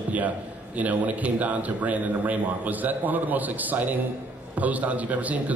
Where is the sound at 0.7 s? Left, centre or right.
Right.